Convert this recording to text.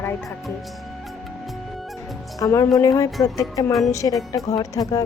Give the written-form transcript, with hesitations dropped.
থাকে। আমার মনে হয় প্রত্যেকটা মানুষের একটা ঘর থাকা।